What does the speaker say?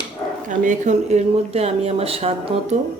আমি এখন এর মধ্যে আমি আমার স্বাদ মতো।